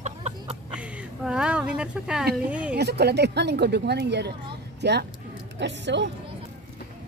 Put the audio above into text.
Wow, pintar sekali. Ya sekolah teh maning godhog maning ya. Ya kesuh.